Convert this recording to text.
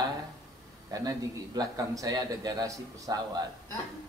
Karena di belakang saya ada garasi pesawat.